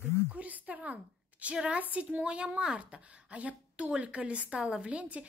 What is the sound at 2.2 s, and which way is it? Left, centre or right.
Speech, centre.